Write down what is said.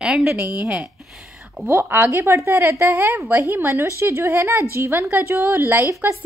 And नहीं है, वो आगे बढ़ता रहता है। वही मनुष्य जो है ना, जीवन का जो लाइफ का।